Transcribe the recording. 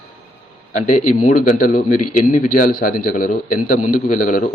అంటే ఈ 3 గంటల్లో మీరు ఎన్ని విజయాలు సాధించగలరో, ఎంత ముందుకు వెళ్ళగలరో.